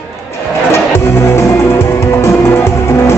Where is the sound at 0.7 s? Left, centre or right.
Left.